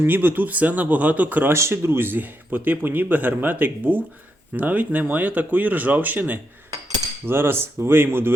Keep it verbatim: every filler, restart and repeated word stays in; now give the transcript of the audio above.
Ніби тут все набагато краще, друзі. По типу, ніби герметик був, навіть немає такої ржавчини. Зараз вийму.